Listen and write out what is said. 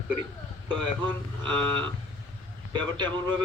করি। তো এখন ব্যাপারটা এমনভাবে।